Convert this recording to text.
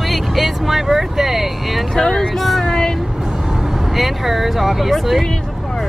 Week is my birthday, and hers. So is mine. And hers, obviously. But we're 3 days apart.